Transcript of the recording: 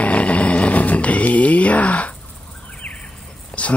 And yeah.